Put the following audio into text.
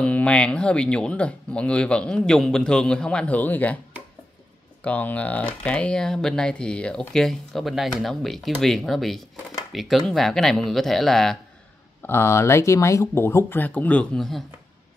Màng nó hơi bị nhũn rồi, mọi người vẫn dùng bình thường rồi, không ảnh hưởng gì cả. Còn cái bên đây thì ok, có bên đây thì nó bị cái viền nó bị cấn vào. Cái này mọi người có thể là lấy cái máy hút bụi hút ra cũng được ha.